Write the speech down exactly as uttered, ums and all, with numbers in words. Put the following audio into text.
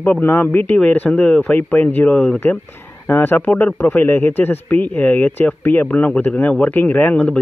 இப்போ அப்படின்னா பிடி வைரஸ் வந்து five point zero இருக்குது. Supporter profile HSSP, HFP அப்படின்லாம் கொடுத்துருக்காங்க. ஒர்க்கிங் ரேங்க் வந்து.